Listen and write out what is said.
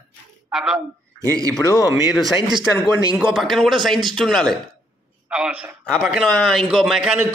అర్థమైంది. ఇప్పుడు మీరు సైంటిస్ట్ అనుకోండి, ఇంకో పక్కన కూడా సైంటిస్ట్ ఉండాలి. అవును సార్. ఆ పక్కన ఇంకో మెకానిక్.